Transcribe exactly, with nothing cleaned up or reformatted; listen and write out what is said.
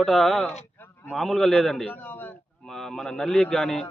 తోట మామూలుగా లేదండి. మా మన నల్లికి కానీ.